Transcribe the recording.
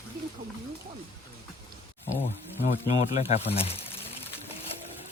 โอ้โยดโยดเลยครับคนน่ะ